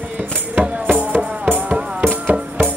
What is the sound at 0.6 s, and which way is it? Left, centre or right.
Music, centre.